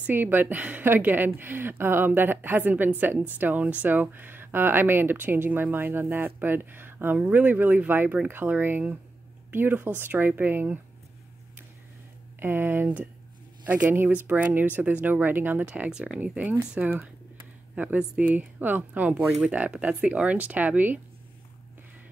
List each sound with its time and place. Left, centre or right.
0.0 s speech: right
12.4 s speech: right
15.6 s speech: centre
16.2 s speech: right